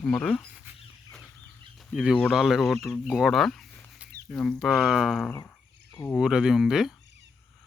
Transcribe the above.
మరి ఇది ఉడా లేఅవుట్ గోడ, ఇదంతా ఊరది ఉంది.